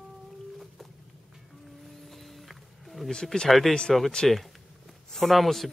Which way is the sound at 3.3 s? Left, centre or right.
Centre.